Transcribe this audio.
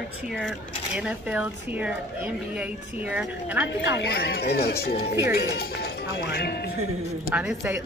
Cheer, NFL cheer, NBA cheer, and I think I won. Ain't no cheer. Period. I won. I didn't say.